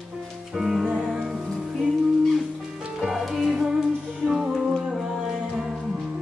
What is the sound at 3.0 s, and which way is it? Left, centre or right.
Music, centre.